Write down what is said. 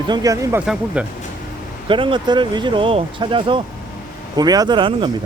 유통기한 임박 상품들, 그런 것들을 위주로 찾아서 구매하더라는 겁니다.